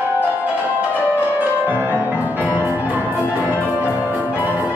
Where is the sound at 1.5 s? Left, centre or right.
Right.